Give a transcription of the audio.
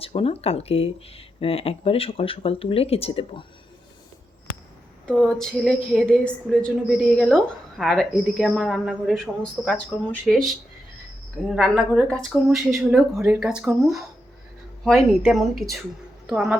না, কালকে একবারে সকাল সকাল তুলে কেচে দেবো। তো ছেলে খেয়ে দিয়ে স্কুলের জন্য বেরিয়ে গেল, আর এদিকে আমার রান্নাঘরের সমস্ত কাজকর্ম শেষ। রান্নাঘরের কাজকর্ম শেষ হলেও ঘরের কাজকর্ম হয়নি তেমন কিছু। তো আমার।